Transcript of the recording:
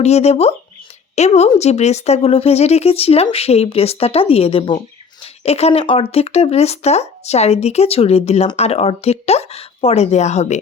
ছড়িয়ে দেব এবং যে ব্রেস্তাগুলো ভেজে রেখেছিলাম সেই ব্রেস্তাটা দিয়ে দেব। এখানে অর্ধেকটা ব্রেস্তা চারিদিকে ছড়িয়ে দিলাম আর অর্ধেকটা পরে দেয়া হবে।